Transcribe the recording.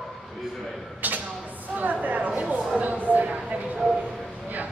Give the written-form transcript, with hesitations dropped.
What are you doing? No, it's still not that old. It's still sad. Have you talked to her? Yeah.